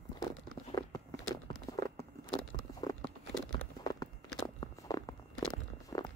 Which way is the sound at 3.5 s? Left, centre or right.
Centre.